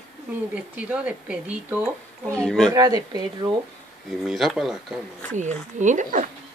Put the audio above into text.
Mi vestido de pedito con mi gorra de perro. Y mira para la cámara. Sí, mira.